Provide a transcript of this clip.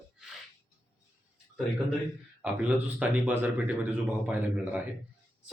तर एकंदरीत आपल्याला जो स्थानिक बाजारपेठेमध्ये जो भाव पाहायला मिळणार आहे.